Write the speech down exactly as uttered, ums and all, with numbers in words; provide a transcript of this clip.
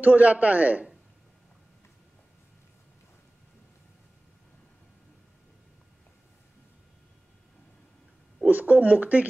हो जाता है। उसको मुक्ति।